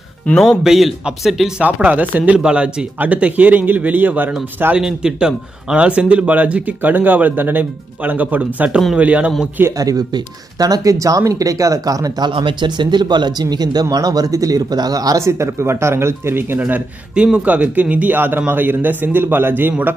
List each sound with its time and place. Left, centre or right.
0.4 s speech: centre
1.6 s speech: right
4.7 s speech: centre
9.8 s speech: right
15.1 s speech: right